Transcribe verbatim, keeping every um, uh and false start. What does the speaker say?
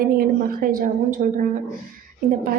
பதினேழு மஹ்ரஜாகும் சொல்கிறாங்க. இந்த ப.